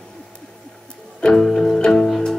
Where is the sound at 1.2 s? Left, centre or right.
Centre.